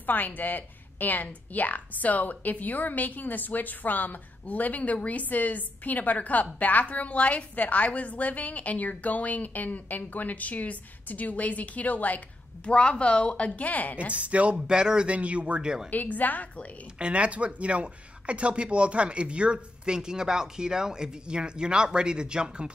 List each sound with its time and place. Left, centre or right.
0.0 s a woman's voice: left
12.6 s speech: left
13.6 s a woman's voice: left
14.1 s speech: right
14.7 s speech: centre
15.0 s speech: right
15.6 s speech: centre
15.9 s a woman's voice: left
17.0 s speech: right